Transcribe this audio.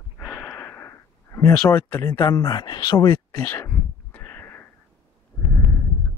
Minä soittelin tänään, niin sovittiin se.